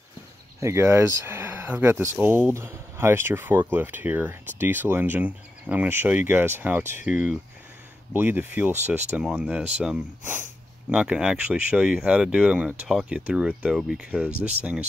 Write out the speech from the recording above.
Hey guys, I've got this old Hyster forklift here. It's a diesel engine. I'm going to show you guys how to bleed the fuel system on this. I'm not going to actually show you how to do it. I'm going to talk you through it though, because this thing is